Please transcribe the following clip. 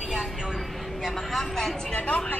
ยานยนต์ยามาฮ่าแกรนด์ฟิลาโนไฮ